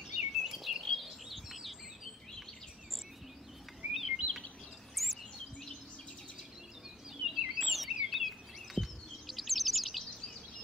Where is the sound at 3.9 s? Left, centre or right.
Centre.